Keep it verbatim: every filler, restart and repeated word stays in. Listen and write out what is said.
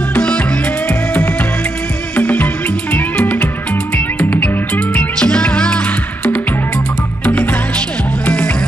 Godly. Jah is thy shepherd.